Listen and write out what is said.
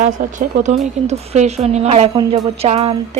আছে। প্রথমে কিন্তু ফ্রেশ হয়ে নিলাম, আর এখন যাব চা আনতে।